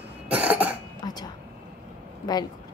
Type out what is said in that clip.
अच्छा, very good.